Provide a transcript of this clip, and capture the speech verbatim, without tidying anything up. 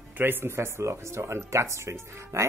Dresden Festival Orchestra on gut strings. And I